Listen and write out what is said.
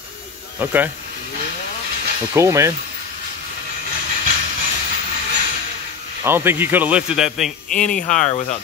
Okay. Well, cool, man. I don't think he could have lifted that thing any higher without